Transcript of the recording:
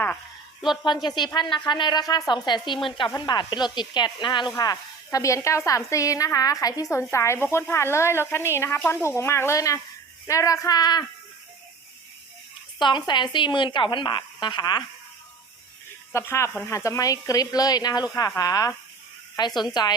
รถผ่อนแค่4,000นะคะ ในราคา 249,000 บาท เป็นรถติดแก๊สนะคะลูกค้าทะเบียน 934 นะคะ ใครที่สนใจบ่ควรผ่านเลยรถคันนี้นะคะผ่อนถูกมากๆเลยนะ ในราคา 249,000 บาทนะคะ สภาพค่อนข้างจะไม่กริบเลยนะคะ ลูกค้าคะ ใครสนใจ